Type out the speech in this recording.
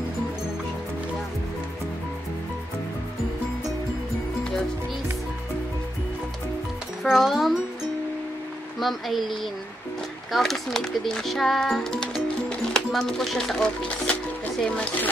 Yes, please. From Ma'am Eileen. Ka-office mate ko din siya. Ma'am ko siya sa office. Kasi mas